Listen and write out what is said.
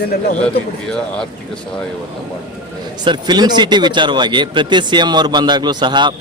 ಎಲ್ಲ ರೀತಿಯ ಆರ್ಥಿಕ ಸಹಾಯವನ್ನು ಮಾಡ್ತಾರೆ. Sir, film city ವಿಚಾರವಾಗಿ ಪ್ರತಿ ಸಿಎಂ ಅವರು ಬಂದಾಗಲೂ ಸಹ.